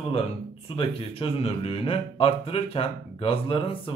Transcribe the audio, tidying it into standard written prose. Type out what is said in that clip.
Sıvıların sudaki çözünürlüğünü arttırırken gazların sıvı